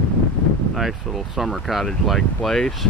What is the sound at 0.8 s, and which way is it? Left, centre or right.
Speech, centre.